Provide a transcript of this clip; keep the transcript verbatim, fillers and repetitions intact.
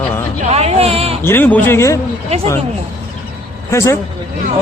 말해. 이름이 뭐지 이게? 회색 앵무. 회색?